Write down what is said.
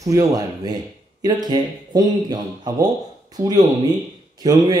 두려워할 외. 이렇게 공경하고 두려움이 경외.